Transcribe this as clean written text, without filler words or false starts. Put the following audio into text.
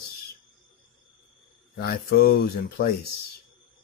And I froze in place.